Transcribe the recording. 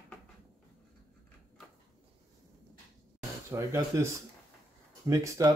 So I got this mixed up.